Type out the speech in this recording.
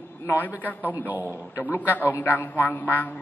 nói với các tông đồ trong lúc các ông đang hoang mang.